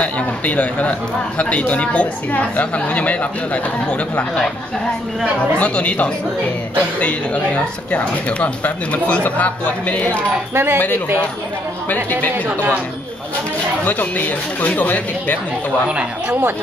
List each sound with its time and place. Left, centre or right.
0.0 s speech: left
5.6 s speech: left
10.5 s speech: right
11.9 s speech: left
13.8 s speech: left
15.9 s speech: right